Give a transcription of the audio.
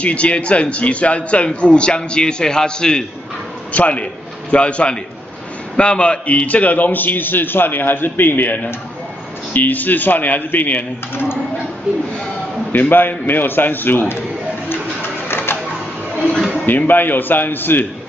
去接正极，所以它是正负相接，所以它是串联，所以它是串联。那么乙这个东西是串联还是并联呢？乙是串联还是并联呢？你们班没有35，你们班有34。